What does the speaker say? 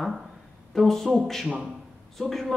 Então, Sukshma. Sukshma